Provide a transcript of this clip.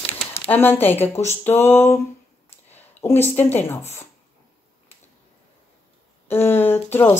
A manteiga custou 1,79. Trouxe.